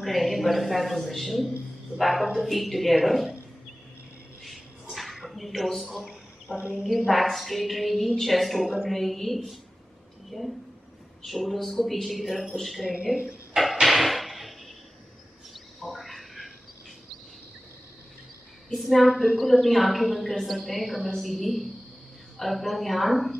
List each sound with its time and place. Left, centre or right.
0.0 s a woman's voice: centre
4.4 s a sound: centre
6.4 s speech: right
6.9 s a woman's voice: centre
13.6 s drawer open or close: centre
15.5 s a sound: centre
18.7 s a woman's voice: centre